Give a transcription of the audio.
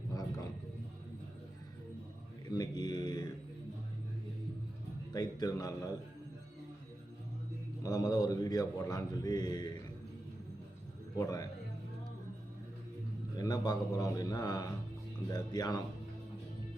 வணக்கம். இன்னைக்கு தைத்திருநாள் நாள். முத ஒரு வீடியோ போடலான்னு சொல்லி போடுறேன். என்ன பார்க்க போகிறோம் அப்படின்னா, அந்த தியானம்.